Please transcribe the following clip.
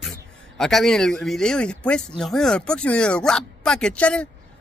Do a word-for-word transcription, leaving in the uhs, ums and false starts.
Acá viene el video y después nos vemos en el próximo video de Rap Packet Channel.